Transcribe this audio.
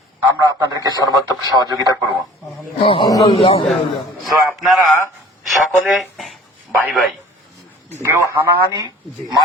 আমরা আপনাদেরকে সর্বাত্মক সহযোগিতা করব। তো আপনারা সকলে ভাই ভাই, কেউ হানাহানি।